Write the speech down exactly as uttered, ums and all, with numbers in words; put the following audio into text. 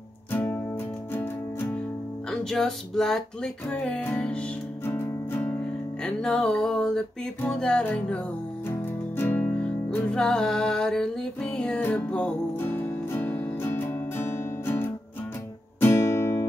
I'm just black licorice, and all the people that I know would rather leave me in a bowl.